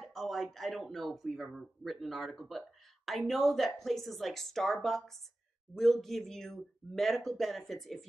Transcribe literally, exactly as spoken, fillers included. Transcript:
Oh, I, I don't know if we've ever written an article, but I know that places like Starbucks will give you medical benefits if